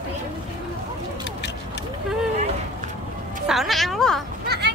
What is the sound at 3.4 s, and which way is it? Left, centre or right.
Speech, centre.